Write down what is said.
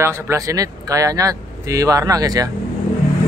Yang sebelah sini kayaknya di warna guys ya.